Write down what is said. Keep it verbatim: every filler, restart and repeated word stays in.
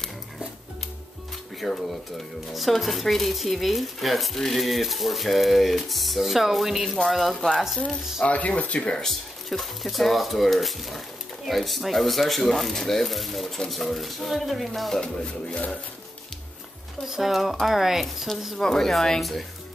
Be careful about the. So it's a three D T V? Yeah, it's three D, it's four K, it's So we need more of those glasses? Uh, I came with two pairs. Two, two pairs? So I'll have to order some more. I, just, Like, I was actually looking today, but I didn't know which ones to order. So look at the remote. That wait until we got it. So, all right. So this is what we're Really doing. Flimsy.